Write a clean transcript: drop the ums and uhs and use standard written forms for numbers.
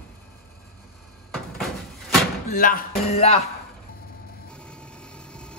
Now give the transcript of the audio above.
Là, là.